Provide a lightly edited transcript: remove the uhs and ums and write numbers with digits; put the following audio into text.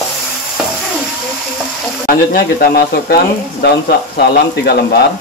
Selanjutnya kita masukkan daun salam 3 lembar.